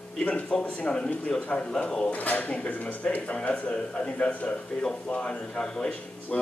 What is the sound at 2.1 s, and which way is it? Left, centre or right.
Speech, left.